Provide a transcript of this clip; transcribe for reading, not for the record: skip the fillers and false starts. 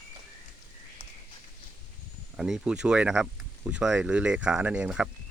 อันนี้ผู้ช่วยนะครับ ผู้ช่วยหรือเลขานั่นเองนะครับ